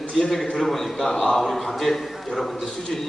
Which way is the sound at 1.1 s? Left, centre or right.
Left.